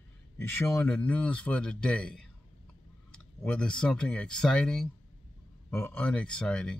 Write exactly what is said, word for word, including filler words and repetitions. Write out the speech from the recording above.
You're showing the news for the day, whether it's something exciting or unexciting.